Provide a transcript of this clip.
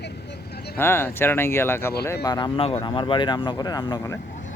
হ্যাঁ, চেরাডাঙ্গি এলাকা বলে, বা রামনগর, আমার বাড়ি রামনগরে।